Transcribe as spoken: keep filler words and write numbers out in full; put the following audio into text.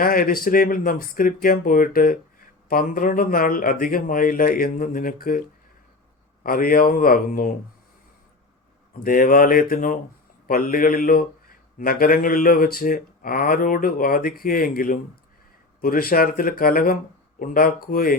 ഞാൻ യെരൂശലേമിൽ നമസ്കരിക്കാൻ പോയിട്ട് പന്ത്രണ്ട് നാളിൽ അധികമായില്ല എന്ന് നിനക്ക് അറിയാവുന്നതാകുന്നു. ദേവാലയത്തിലോ പള്ളികളിലോ നഗരങ്ങളിലോ വച്ച് ആരോട് വാദിക്കുകയെങ്കിലും പുരുഷാരത്തിൽ കലഹം ഉണ്ടാക്കുകയെങ്കിലും.